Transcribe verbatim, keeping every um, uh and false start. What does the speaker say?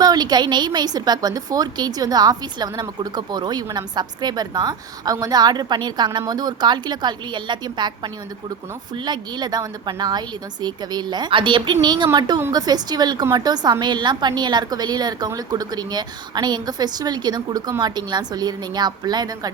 தீபாவளிக்காய் நெய் மைசூர் பாக் வந்து four KG வந்து ஆஃபீஸில் வந்து நம்ம கொடுக்க போகிறோம். இவங்க நம்ம சப்ஸ்கிரைபர் தான். அவங்க வந்து ஆர்டர் பண்ணியிருக்காங்க. நம்ம வந்து ஒரு கால் கிலோ கால் கிலோ எல்லாத்தையும் பேக் பண்ணி வந்து கொடுக்கணும். ஃபுல்லாக கீழே தான் வந்து பண்ண, ஆயில் எதுவும் சேர்க்கவே இல்லை. அது எப்படி நீங்கள் மட்டும் உங்கள் ஃபெஸ்டிவலுக்கு மட்டும் சமையல்லாம் பண்ணி எல்லாருக்கும் வெளியில் இருக்கவங்களுக்கு கொடுக்குறீங்க, ஆனால் எங்கள் ஃபெஸ்டிவலுக்கு எதுவும் கொடுக்க மாட்டீங்களான்னு சொல்லியிருந்தீங்க. அப்படிலாம் எதுவும் கிடையாது.